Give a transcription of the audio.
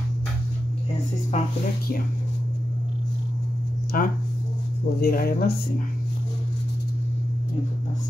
Essa espátula aqui, ó. Tá? Vou virar ela assim, ó. Eu vou passar.